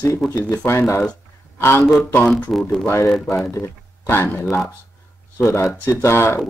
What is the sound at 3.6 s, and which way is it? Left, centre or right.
Speech, left.